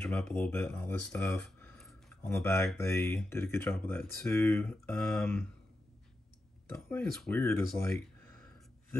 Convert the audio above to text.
Them up a little bit and all this stuff. On the back, they did a good job of that too. The only thing that's weird is like